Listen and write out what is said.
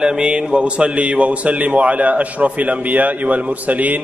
العالمين، وأصلي وأسلم على أشرف الأنبياء والمرسلين.